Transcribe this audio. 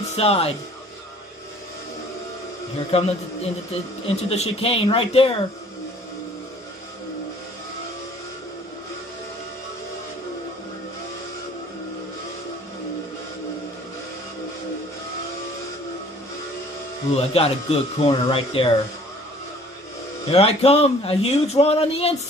Inside. Here comes into the chicane right there. Ooh, I got a good corner right there. Here I come, a huge run on the inside.